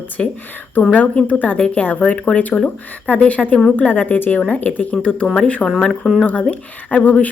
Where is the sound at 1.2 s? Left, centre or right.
Left.